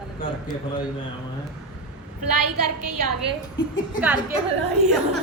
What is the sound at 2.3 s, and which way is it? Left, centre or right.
Speech, right.